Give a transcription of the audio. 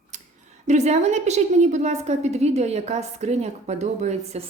Друзі, а ви напишіть мені, будь ласка, під відео, яка скриня подобається.